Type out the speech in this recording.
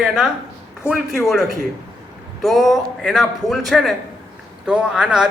એના ફૂલથી ઓળખીએ. તો એના ફૂલ છે ને, તો આના.